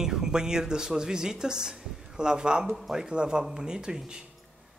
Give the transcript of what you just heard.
O banheiro das suas visitas, lavabo, olha que lavabo bonito, gente.